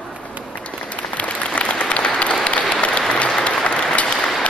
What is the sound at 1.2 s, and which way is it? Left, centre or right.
Applause, left.